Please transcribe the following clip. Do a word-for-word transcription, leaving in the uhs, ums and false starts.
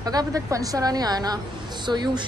अगर अभी तक पंचतारा नहीं आया ना, सो you.